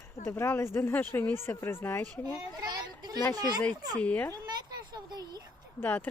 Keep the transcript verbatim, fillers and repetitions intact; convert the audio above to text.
Добрались до нашого місця призначення. Наші зайці. Три метри, щоб доїхати. Да,